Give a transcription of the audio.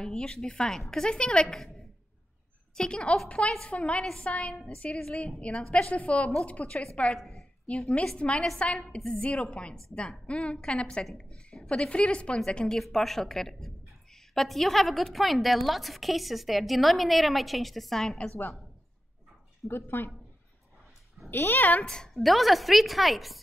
You should be fine. Because I think like taking off points for minus sign, seriously, you know, especially for multiple choice part, you've missed minus sign, it's 0 points, done. Kind of upsetting. For the free response, I can give partial credit. But you have a good point. There are lots of cases there. Denominator might change the sign as well. Good point. And those are three types.